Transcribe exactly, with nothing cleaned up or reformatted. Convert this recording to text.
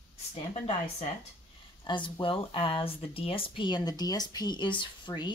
stamp and die set, as well as the D S P, and the D S P is free.